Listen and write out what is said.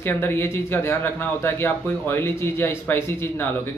के अंदर ये चीज़ का ध्यान रखना होता है कि आप कोई ऑयली चीज़ या स्पाइसी चीज़ ना लो, क्योंकि।